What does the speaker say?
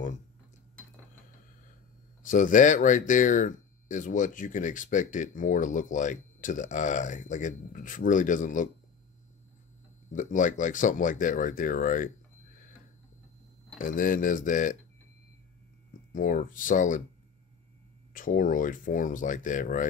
So that right there is what you can expect it more to look like to the eye. Like it really doesn't look like something like that right there, right? And then there's that more solid toroid forms like that, right?